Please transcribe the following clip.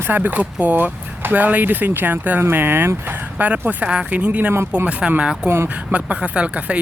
Sabi ko po, well, ladies and gentlemen, para po sa akin, hindi naman po masama kung magpakasal ka sa